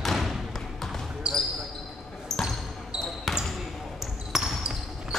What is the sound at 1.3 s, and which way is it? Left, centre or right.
Basketball bounce, centre.